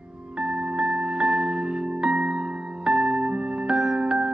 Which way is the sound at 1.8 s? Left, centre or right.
Right.